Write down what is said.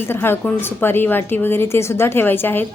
तर हळकुंड, सुपारी, वाटी वगैरे ते सुद्धा ठेवायचे आहेत.